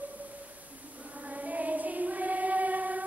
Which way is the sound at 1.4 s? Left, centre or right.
Right.